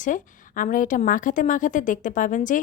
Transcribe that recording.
আমরা এটা মাখাতে মাখাতে দেখতে পাবেন যে।